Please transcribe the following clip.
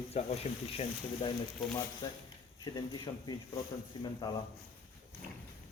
8000 wydajność po matce, 75% Simmentala.